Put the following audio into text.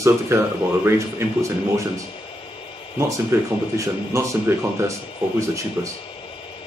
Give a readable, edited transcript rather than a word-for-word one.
Deserve to care about a range of inputs and emotions, not simply a competition, not simply a contest for who is the cheapest.